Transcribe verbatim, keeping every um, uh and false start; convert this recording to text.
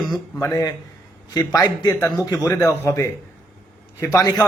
মানে সেই পাইপ দিয়ে তার মুখে ভরে দেওয়া হবে, সে পানি খাওয়া।